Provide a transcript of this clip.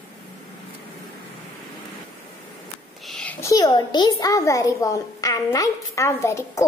Here days are very warm and nights are very cold.